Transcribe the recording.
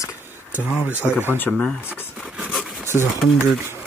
Don't know, it's like a bunch of masks. This is 100.